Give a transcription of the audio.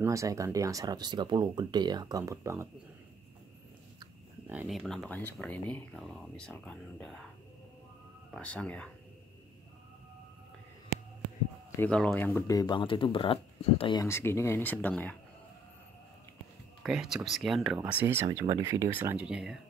Saya ganti yang 130, gede ya, gambut banget. Nah, ini penampakannya seperti ini kalau misalkan udah pasang ya. Jadi kalau yang gede banget itu berat, tapi yang segini kayak ini sedang ya. Oke, cukup sekian, terima kasih, sampai jumpa di video selanjutnya ya.